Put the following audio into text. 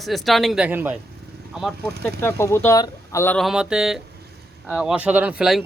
Standing দেখেন ভাই, আমার প্রত্যেকটা কবুতর আল্লাহর রহমতে অসাধারণ ফ্লাইং।